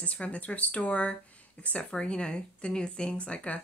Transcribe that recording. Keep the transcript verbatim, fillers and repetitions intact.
It's from the thrift store, except for, you know, the new things like a